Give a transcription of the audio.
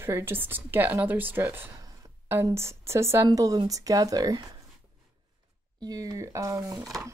Just get another strip, and to assemble them together, you